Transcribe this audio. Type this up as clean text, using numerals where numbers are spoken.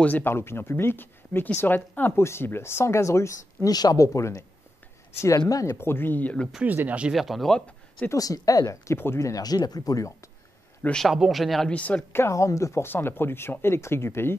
Posée par l'opinion publique, mais qui serait impossible sans gaz russe ni charbon polonais. Si l'Allemagne produit le plus d'énergie verte en Europe, c'est aussi elle qui produit l'énergie la plus polluante. Le charbon génère à lui seul 42% de la production électrique du pays.